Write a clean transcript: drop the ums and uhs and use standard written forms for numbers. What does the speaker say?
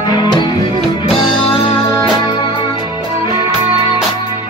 (no speech)